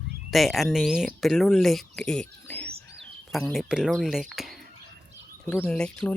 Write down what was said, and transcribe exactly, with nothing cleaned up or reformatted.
แต่อันนี้เป็นรุ่นเล็กอีก ฝั่งนี้เป็นรุ่นเล็ก รุ่นเล็กรุ่น